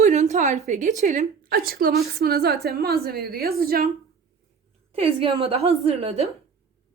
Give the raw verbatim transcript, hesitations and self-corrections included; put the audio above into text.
Buyurun tarife geçelim. Açıklama kısmına zaten malzemeleri yazacağım. Tezgahıma da hazırladım.